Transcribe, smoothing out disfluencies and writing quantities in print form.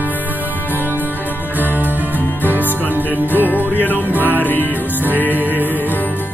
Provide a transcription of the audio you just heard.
Polskan den går genom berg och sten.